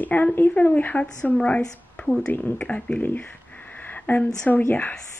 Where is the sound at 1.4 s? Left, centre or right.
Centre.